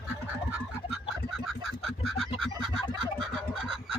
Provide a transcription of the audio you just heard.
(no speech)